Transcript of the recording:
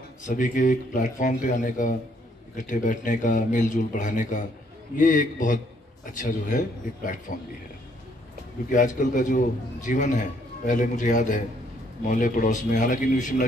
सभी के एक प्लेटफॉर्म पे आने का, इकट्ठे बैठने का, मेल जोल बढ़ाने का ये एक बहुत अच्छा जो है एक प्लेटफॉर्म भी है। क्योंकि आजकल का जो जीवन है, पहले मुझे याद है मोहल्ले पड़ोस में, हालांकि न्यू शिमला।